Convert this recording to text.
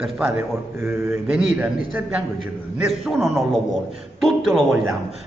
Per fare venire a Misterbianco i giocatori. Nessuno non lo vuole, tutti lo vogliamo.